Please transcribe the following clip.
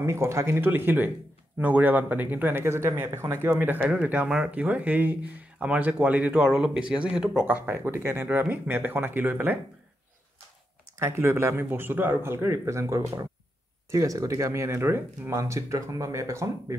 আমি কথাখিনিতো লিখিলোৱেই নগৰীয়া বানপানী, কিন্তু এনেকৈ যেতিয়া মেপ এখন আঁকিও আমি দেখাই দিওঁ, তেতিয়া আমাৰ কি হয়, সেই আমাৰ যে কোৱালিটিটো আৰু অলপ বেছি আছে সেইটো প্ৰকাশ পায়। গতিকে এনেদৰে আমি মেপ এখন আঁকি লৈ পেলাই আমি বস্তুটো আৰু ভালকৈ ৰিপ্ৰেজেণ্ট কৰিব পাৰোঁ। ঠিক আছে, গতিকে আমি এনেদৰে মানচিত্ৰ এখন বা মেপ এখন।